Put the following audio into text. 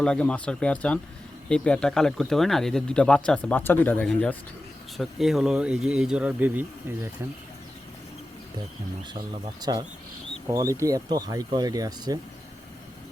লাগে, master pair চান, এই পেয়ারটা কালেক্ট করতে পারেন। আর এদের দুইটা বাচ্চা আছে, বাচ্চা দুইটা দেখেন জাস্ট। এই হলো এই যে এই জোড়ার বেবি, এই দেখেন, দেখেন মাশাআল্লাহ, বাচ্চার কোয়ালিটি এত হাই কোয়ালিটি আসছে।